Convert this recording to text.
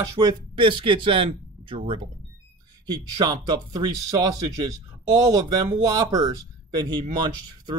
With biscuits and dribble. He chomped up 3 sausages, all of them Whoppers. Then he munched through.